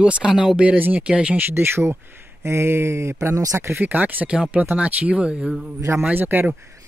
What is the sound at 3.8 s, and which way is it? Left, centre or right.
Speech, right.